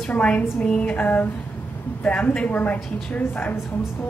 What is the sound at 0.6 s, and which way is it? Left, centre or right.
Music, centre.